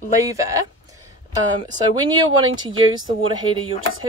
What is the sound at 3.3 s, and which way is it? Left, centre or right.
Speech, centre.